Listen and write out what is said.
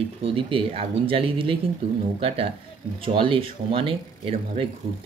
প্রদীপে আগুন জ্বালিয়ে দিলে কিন্তু নৌকাটা জলে সমানে এরমভাবে ঘুরতে।